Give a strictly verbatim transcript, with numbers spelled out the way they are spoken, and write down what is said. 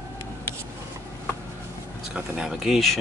It's got the navigation.